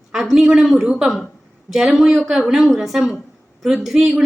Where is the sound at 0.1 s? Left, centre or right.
Centre.